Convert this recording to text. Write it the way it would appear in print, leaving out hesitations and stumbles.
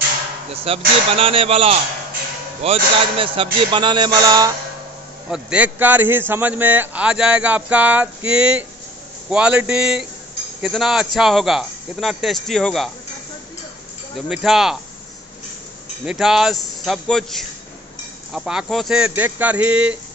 जो सब्जी बनाने वाला, भोज काज में सब्जी बनाने वाला, और देखकर ही समझ में आ जाएगा आपका कि क्वालिटी कितना अच्छा होगा, कितना टेस्टी होगा। जो मीठास सब कुछ आप आंखों से देखकर ही।